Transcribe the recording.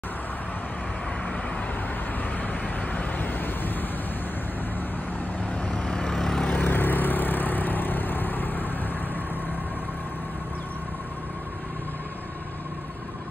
(no speech)